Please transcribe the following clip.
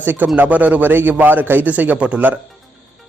வசிக்கும் நபர் ஒருவரே இவ்வாறு கைது செய்யப்பட்டுள்ளார்.